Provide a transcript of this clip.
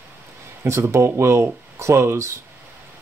And so the bolt will close.